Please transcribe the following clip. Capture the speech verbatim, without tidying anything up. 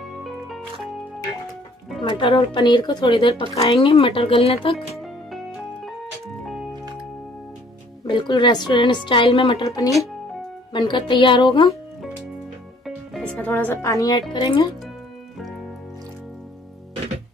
मटर और पनीर को थोड़ी देर पकाएंगे मटर गलने तक। बिल्कुल रेस्टोरेंट स्टाइल में मटर पनीर बनकर तैयार होगा। इसमें थोड़ा सा पानी ऐड करेंगे।